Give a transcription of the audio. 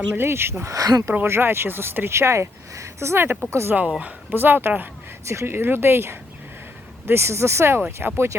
Лічно проводжає чи зустрічає. Це, знаєте, показало, бо завтра цих людей десь заселять, а потім.